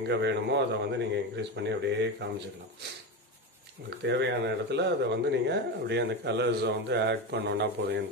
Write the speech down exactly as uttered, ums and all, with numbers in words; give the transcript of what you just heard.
எங்கே வேணுமோ அதை வந்து நீங்கள் இன்க்ரீஸ் பண்ணி அப்படியே காமிச்சிக்கலாம். உங்களுக்கு தேவையான இடத்துல அதை வந்து நீங்கள் அப்படியே அந்த கலர்ஸை வந்து ஆட் பண்ணோன்னா போதும்.